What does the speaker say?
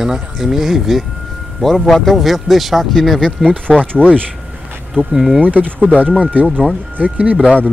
Na MRV. Bora voar até o vento deixar aqui, né? Vento muito forte hoje. Tô com muita dificuldade de manter o drone equilibrado.